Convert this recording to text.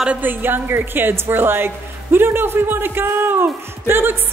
A lot of the younger kids were like, we don't know if we want to go. That looks